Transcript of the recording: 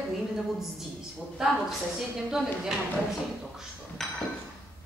Именно вот здесь, вот там, вот в соседнем доме, где мы бродили только что.